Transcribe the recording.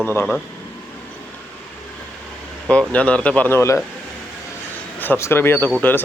അപ്പോൾ ഞാൻ നേരത്തെ പറഞ്ഞ പോലെ സബ്സ്ക്രൈബ് ചെയ്യാത്ത കൂട്ടുകാർ.